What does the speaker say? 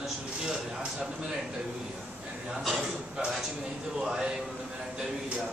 शुरू किया और रेहान साहब ने मेरा इंटरव्यू लिया। एंड रेहान साहब उस वक्त कराची में नहीं थे, वो आए, उन्होंने मेरा इंटरव्यू लिया।